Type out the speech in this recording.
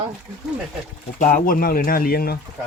โอ้ปลาอ้วนมากเลยน่าเลี้ยงเนาะ